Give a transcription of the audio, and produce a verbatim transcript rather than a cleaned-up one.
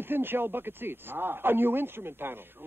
Thin shell bucket seats. Ah. A new instrument panel.